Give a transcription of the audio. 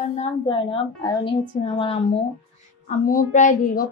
আমার নাম জয়নব, আর উনি হচ্ছেন আমার আম্মু। আম্মু প্রায় দীর্ঘ